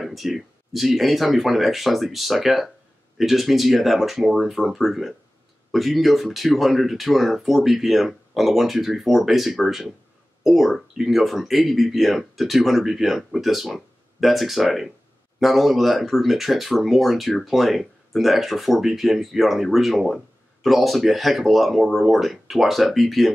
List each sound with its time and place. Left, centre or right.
0.0 s speech: centre